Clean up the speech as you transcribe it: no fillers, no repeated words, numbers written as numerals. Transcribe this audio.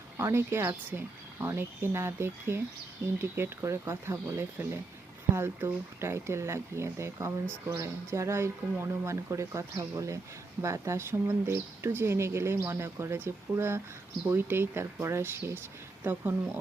অনেকে আছে, অনেককে না দেখে ইন্ডিকেট করে কথা বলে ফেলে, ফালতু টাইটেল লাগিয়ে দেয়, কমেন্টস করে। যারা এরকম অনুমান করে কথা বলে বা তার সম্বন্ধে একটু জেনে গেলেই মনে করে যে পুরা বইটাই তার পড়া শেষ, তখন।